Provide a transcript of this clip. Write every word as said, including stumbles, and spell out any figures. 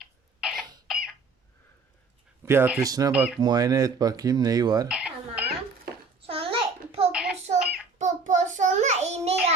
Bir ateşine bak, muayene et bakayım neyi var. Tamam. Sonra poposu, poposuna iğne.